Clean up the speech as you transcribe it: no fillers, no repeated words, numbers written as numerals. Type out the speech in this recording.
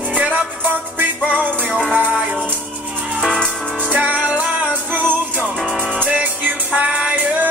Get up, you funky people, we Ohio. Skyline groove's gonna take you higher.